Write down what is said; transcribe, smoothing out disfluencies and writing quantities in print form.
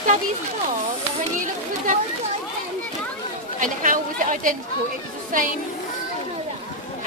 Daddy's car, when you look at Daddy's, and how was it identical? It was the same.